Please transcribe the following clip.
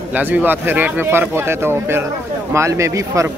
लाजमी बात है, रेट में फ़र्क होता है तो फिर माल में भी फ़र्क।